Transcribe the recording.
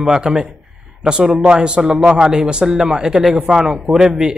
ވާ ކަމެއް. ރަސޫލުﷲ ޞައްލަﷲ ޢަލައިހި ވަސައްލަމަ އެކަލޭގެފާނު ކުރެއްވި.